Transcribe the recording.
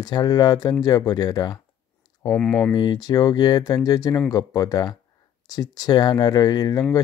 잘라 던져버려라. 온몸이 지옥에 던져지는 것보다 지체 하나를 잃는